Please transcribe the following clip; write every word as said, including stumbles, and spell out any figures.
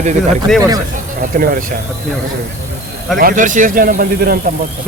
ಇದು ಹತ್ತನೇ ವರ್ಷ. ಹತ್ತನೇ ವರ್ಷ. ಹತ್ತನೇ ವರ್ಷ. ಹೋದ ವರ್ಷ ಎಷ್ಟು ಜನ ಬಂದಿದ್ರು ಅಂತ ಅಂಬತ್ತು?